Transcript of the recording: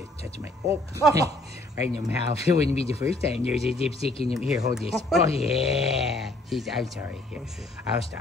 Touch my, oh, right in your mouth. It wouldn't be the first time there's a dipstick in your, here, hold this. Oh, yeah. Jeez, I'm sorry. Here, I'll stop.